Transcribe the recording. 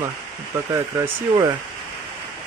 Вот такая красивая.